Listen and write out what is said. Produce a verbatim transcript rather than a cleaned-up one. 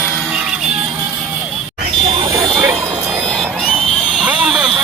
மீண்டும்.